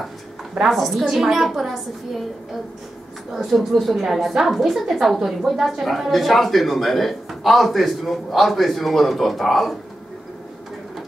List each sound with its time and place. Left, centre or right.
0.6 s speech: centre
3.3 s speech: centre